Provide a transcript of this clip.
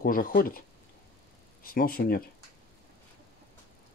Кожа ходит, сносу нет.